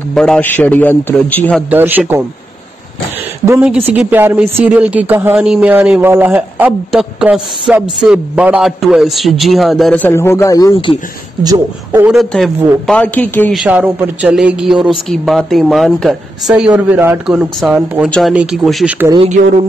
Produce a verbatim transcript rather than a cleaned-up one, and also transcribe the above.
बड़ा षड्यंत्र। जी हां दर्शकों, गुम है किसी के प्यार में सीरियल की कहानी में आने वाला है अब तक का सबसे बड़ा ट्विस्ट। जी हां, दरअसल होगा यूं कि जो औरत है वो पाखी के इशारों पर चलेगी और उसकी बातें मानकर सई और विराट को नुकसान पहुंचाने की कोशिश करेगी और उन।